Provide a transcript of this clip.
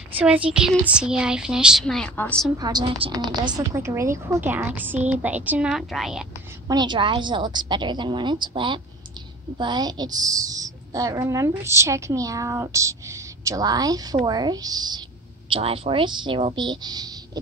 So as you can see, I finished my awesome project, and it does look like a really cool galaxy, but it did not dry yet. When it dries, it looks better than when it's wet. But remember to check me out July 4th. July 4th, there will be